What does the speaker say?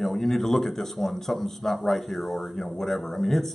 You need to look at this one, something's not right here, or, whatever. I mean, it's